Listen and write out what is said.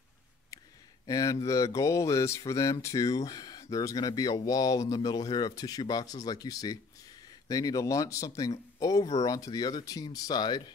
And the goal is for them to, there's going to be a wall in the middle here of tissue boxes like you see. They need to launch something over onto the other team's side.